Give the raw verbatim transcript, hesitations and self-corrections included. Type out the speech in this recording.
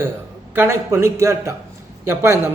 Connect பண்ணி கேட்டான், எப்பா இந்த.